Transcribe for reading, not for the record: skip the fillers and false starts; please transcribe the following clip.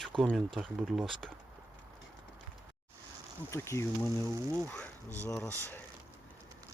В коментах, будь ласка. Отакий у мене улов зараз.